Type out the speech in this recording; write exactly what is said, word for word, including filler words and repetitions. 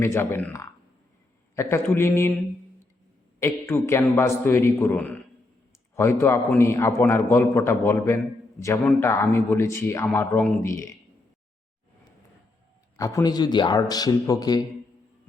যাবেন না। একটা তুলি নিন, একটু ক্যানভাস তৈরি করুন। হয়তো আপনি আপনার গল্পটা বলবেন, যেমনটা আমি বলেছি আমার রং দিয়ে। আপনি যদি আর্ট শিল্পকে।